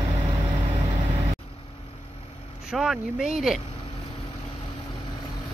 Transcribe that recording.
Sean, you made it!